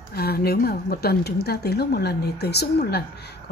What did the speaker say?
Nếu mà một tuần chúng ta tưới nước một lần thì tưới sũng một lần.